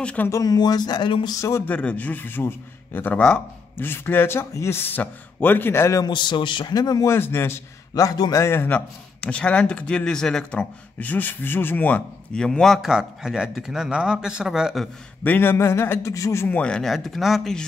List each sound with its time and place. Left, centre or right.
0.0 s speech: centre
0.3 s speech: left
1.7 s speech: centre; by 6.0 s left
6.0 s a man's voice: left
7.1 s speech: left
7.9 s a man's voice: left
8.5 s speech: left
8.7 s speech: centre
12.4 s speech: centre
12.8 s a man's voice: centre
15.2 s a man's voice: left
16.4 s speech: centre